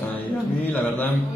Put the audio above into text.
Y a mí, la verdad,